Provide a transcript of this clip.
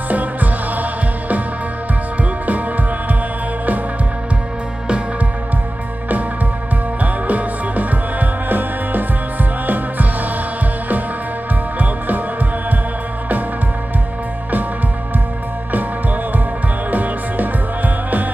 Sometimes will come around. I will surprise you sometime. I'll come around. Oh, I will surprise.